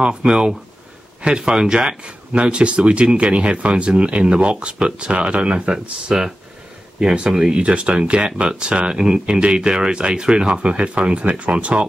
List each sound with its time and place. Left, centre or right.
0.0 s speech: centre
7.6 s speech: right